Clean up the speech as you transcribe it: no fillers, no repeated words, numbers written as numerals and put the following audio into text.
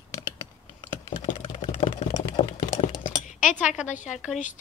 Evet arkadaşlar, karıştırdık.